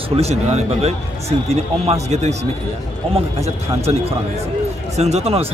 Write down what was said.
Solution rwnani bagwi chwng tini o mass gathering simi khaiya, omo wngkha kaisa thansa ni khorang hai se. Chwng jotono.